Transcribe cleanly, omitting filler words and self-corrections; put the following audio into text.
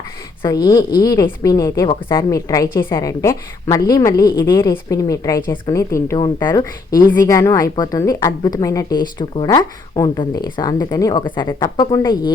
So ఈ రెసిపీని అయితే ఒకసారి మీరు ట్రై చేశారంటే మళ్ళీ మళ్ళీ ఇదే రెసిపీని మీరు ట్రై చేసుకుని తింటూ ఉంటారు. ఈజీగాను అయిపోతుంది, అద్భుతమైన టేస్ట్ కూడా ఉంటుంది. సో అందుకని ఒకసారి తప్పకుండా.